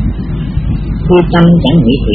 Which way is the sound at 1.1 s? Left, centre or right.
Centre.